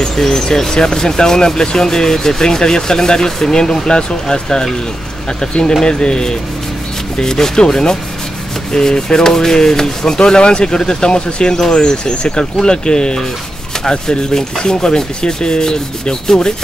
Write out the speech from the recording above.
Se ha presentado una ampliación de 30 días calendarios, teniendo un plazo hasta fin de mes de octubre, ¿no? Pero con todo el avance que ahorita estamos haciendo, se calcula que hasta el 25 a 27 de octubre.